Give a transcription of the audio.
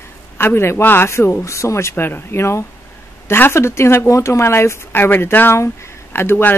I be like, wow, I feel so much better, you know? The half of the things I'm going through in my life, I write it down. I do what I